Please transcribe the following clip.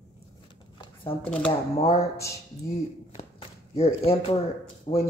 Something about March, your emperor, when